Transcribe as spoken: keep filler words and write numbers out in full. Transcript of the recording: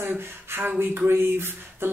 How we grieve the